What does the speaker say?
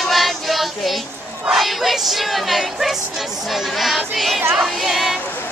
And your kin. We wish you a Merry Christmas and a Happy New Year.